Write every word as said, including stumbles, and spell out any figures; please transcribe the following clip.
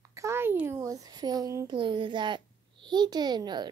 Caillou was feeling blue that he didn't notice.